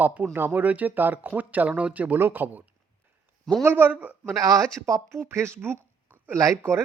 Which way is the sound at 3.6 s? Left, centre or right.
Right.